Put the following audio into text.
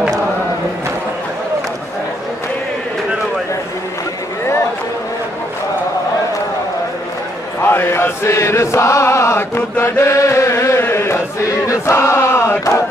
हाय Asir सा कुतड़े, Asir सा।